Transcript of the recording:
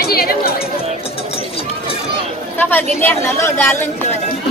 Safar gi neex na loolu daal lañ ci wax.